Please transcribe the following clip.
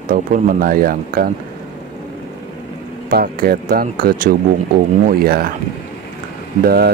Ataupun menayangkan paketan kecubung ungu ya.